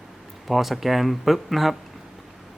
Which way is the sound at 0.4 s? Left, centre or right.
Centre.